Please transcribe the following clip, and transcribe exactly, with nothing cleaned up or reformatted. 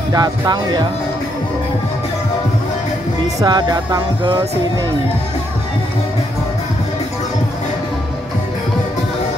Datang ya, bisa datang ke sini.